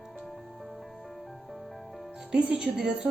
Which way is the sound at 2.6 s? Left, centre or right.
Right.